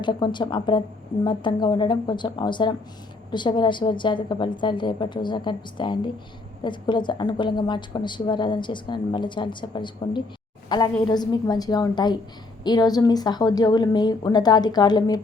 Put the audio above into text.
కొంచెం అప్రమత్తంగా ఉండడం కొంచెం అవసరం. వృషభ రాశి వారి జాతక ఫలితాలు రేపటి రోజున కనిపిస్తాయండి. ప్రతికూలత అనుకూలంగా మార్చుకుని శివారాధన చేసుకుని మళ్ళీ చాలీసా పడుచుకోండి. అలాగే ఈరోజు మీకు మంచిగా ఉంటాయి. ఈరోజు మీ సహోద్యోగులు, మీ ఉన్నతాధికారులు మీ.